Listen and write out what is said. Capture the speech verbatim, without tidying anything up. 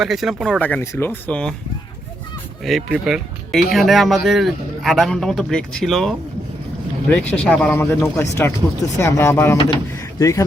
খাইছিলাম, পনেরো টাকা নিছিল। সো এই প্রিপেয়ার। এইখানে আমাদের আধা ঘন্টা মতো ব্রেক ছিল। ব্রেক শেষে আবার আমাদের নৌকা স্টার্ট করতেছে। আমরা আবার আমাদের যেখানে।